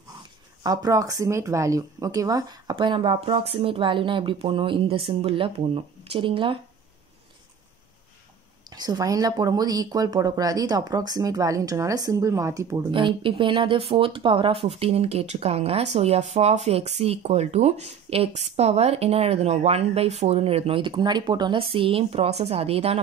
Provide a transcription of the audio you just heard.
Approximate value. ஓகேவா? அப்போ நம்ம அப்ராக்சிமேட் வேல்யூனா எப்படி போடணும்? இந்த சிம்பிளில் போடணும். சரிங்களா? ஸோ ஃபைனலாக போடும்போது ஈக்குவல் போடக்கூடாது, இது அப்ராக்சிமேட் வேல்யூன்றனால சிம்பிள் மாற்றி போடுங்க. இப்போ என்னது, fourth power of 15ன்னு கேட்டிருக்காங்க. So f of x equal to x power என்ன எழுதணும்? 1/4ன்னு எழுதணும். இதுக்கு முன்னாடி போட்டோம்ல சேம் ப்ராசஸ் அதே தான்.